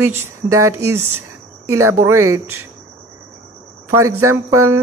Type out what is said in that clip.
That is elaborate. For example,